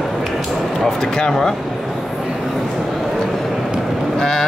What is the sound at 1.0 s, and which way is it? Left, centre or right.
Speech, centre.